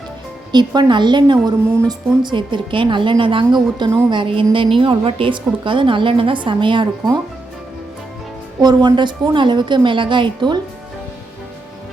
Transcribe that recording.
இப்போ நல்லெண்ணெய் ஒரு 3 ஸ்பூன் சேர்த்துருக்கேன். நல்லெண்ணெய் தாங்க ஊற்றணும், வேறு எந்த எண்ணெயும் அவ்வளோவா டேஸ்ட் கொடுக்காது. நல்லெண்ணெய் தான் செமையாக இருக்கும். ஒரு 1.5 ஸ்பூன் அளவுக்கு மிளகாய்த்தூள்.